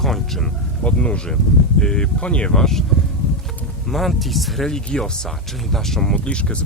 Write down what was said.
Kończyn, odnóży, ponieważ Mantis religiosa, czyli naszą modliszkę.